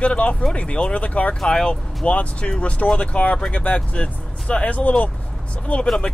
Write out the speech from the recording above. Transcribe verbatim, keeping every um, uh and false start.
Good at off-roading. The owner of the car, Kyle, wants to restore the car, bring it back to its, has a little, a little bit of